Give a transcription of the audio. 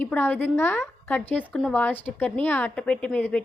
ఇప్పుడు ఆ విధంగా కట్ చేసుకున్న వాల్ స్టిక్కర్ని ఆ అట్టపెట్టె మీద పెట్టి.